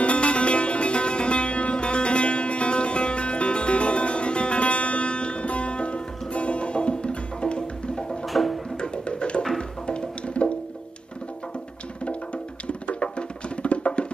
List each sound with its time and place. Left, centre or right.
0.0 s music: left
8.3 s music: centre
8.8 s music: left
12.6 s music: left